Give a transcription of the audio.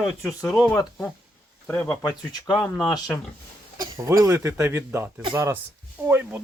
Оцю сироватку треба пацючкам нашим вилити та віддати. Зараз. Ой,